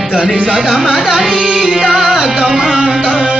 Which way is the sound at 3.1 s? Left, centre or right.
Right.